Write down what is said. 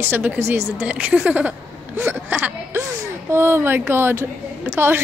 Because he's a dick. Oh my god. I can't.